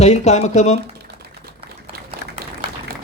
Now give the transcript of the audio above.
Sayın Kaymakamım.